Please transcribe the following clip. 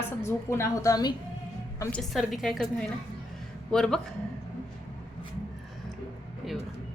असं झोपून आहोत आम्ही. आमची सर्दी काय कमी होईना. वर बघ, हे बघ.